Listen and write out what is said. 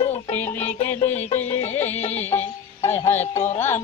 ফেলে গেলে রে, হায় হায় পরাণ।